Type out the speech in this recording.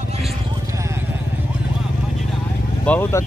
बहुत।